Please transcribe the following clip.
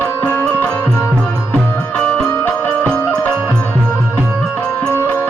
(no speech)